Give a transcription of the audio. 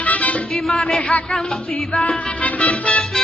Y maneja cantidad.